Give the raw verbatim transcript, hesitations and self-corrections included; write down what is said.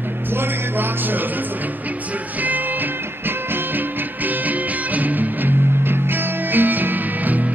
Floating in rock shows. That's like a trick.